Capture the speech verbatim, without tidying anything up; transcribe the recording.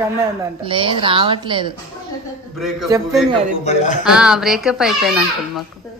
లేదు, రావట్లేదు. చెప్పింది కదా ఇప్పుడు. బ్రేకప్ అయిపోయింది అంకుల్ మాకు.